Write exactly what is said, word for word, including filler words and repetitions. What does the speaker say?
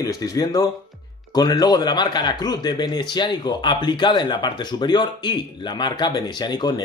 Lo estáis viendo, con el logo de la marca La Cruz de Venezianico aplicada en la parte superior y la marca Venezianico en